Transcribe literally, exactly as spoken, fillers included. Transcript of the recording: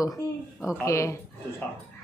Okay.